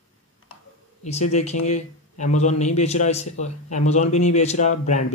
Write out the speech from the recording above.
इसे देखेंगे, अमेज़ोन नहीं बेच रहा, इसे अमेज़ोन भी नहीं बेच रहा, ब्रांड भी।